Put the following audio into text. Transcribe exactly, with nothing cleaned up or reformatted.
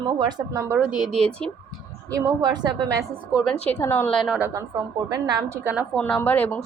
Imo WhatsApp নাম্বারও দিয়ে দিয়েছি। ইমো হোয়াটসঅ্যাপে মেসেজ করবেন, সেখানে online order confirm করবেন। নাম, ঠিকানা, ফোন নাম্বার এবং।